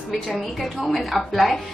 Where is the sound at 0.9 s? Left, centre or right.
Centre.